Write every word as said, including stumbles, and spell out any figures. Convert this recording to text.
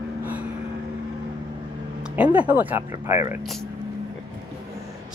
And the Helicopter Pirates.